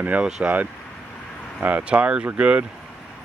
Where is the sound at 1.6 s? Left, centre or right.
Right.